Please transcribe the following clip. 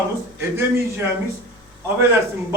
Edemeyeceğimiz, affedersin.